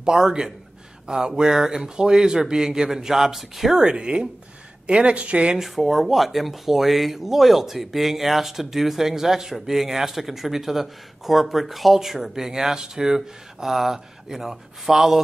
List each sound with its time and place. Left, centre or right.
0.0 s speech: centre
3.7 s speech: centre
5.6 s speech: centre